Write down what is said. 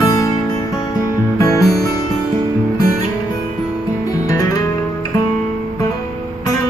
(no speech)